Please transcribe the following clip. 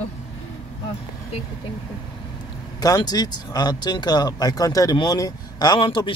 Oh, thank you, thank you. Count it. I think I counted the money. I want to be.